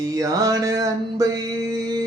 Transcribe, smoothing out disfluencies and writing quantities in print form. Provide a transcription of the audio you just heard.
யான அன்பை.